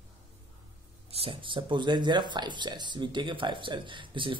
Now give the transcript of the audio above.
cells. Suppose guys there are 5 cells. We take a 5 cells. This is